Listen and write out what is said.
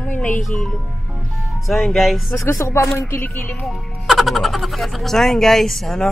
Mo yung nahihilo. So ayun guys. Mas gusto ko pa mo yung kilikili mo. So ayun guys, ano?